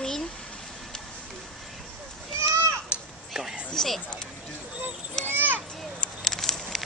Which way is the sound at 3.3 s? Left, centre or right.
Centre.